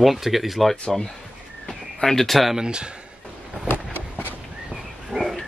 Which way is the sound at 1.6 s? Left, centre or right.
Centre.